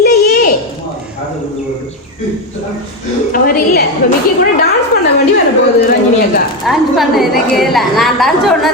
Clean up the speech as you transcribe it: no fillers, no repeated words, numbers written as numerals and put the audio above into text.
இல்லையே, அவர் இல்ல. இப்ப மிக்கி கூட டான்ஸ் பண்ண வேண்டி வர போகுது ரஞ்சினி அக்கா. டான்ஸ் பண்ண எனக்கு இல்லை, நான் டான்ஸ் பண்ண.